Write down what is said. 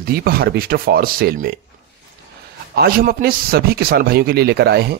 Deep harvester for sale में। आज हम अपने सभी किसान भाइयों के लिए लेकर आए हैं।